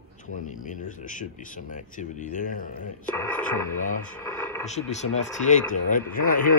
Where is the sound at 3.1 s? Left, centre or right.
Centre.